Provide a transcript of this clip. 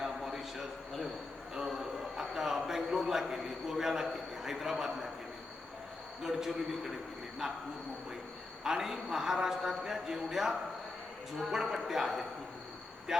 Mauritius, अरे वा. आता बँगलोरला केली, गोव्याला केली, हैदराबादला केली, गडचिरोलीकडे केली, नागपूर, मुंबई आणि महाराष्ट्रातल्या जेवढ्या झोपडपट्ट्या आहेत त्या.